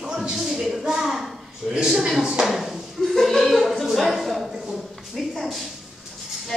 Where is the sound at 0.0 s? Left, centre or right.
Centre.